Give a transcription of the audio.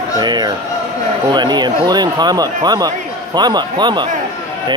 There. Pull that knee in. Pull it in. Climb up. Climb up. Climb up. Climb up.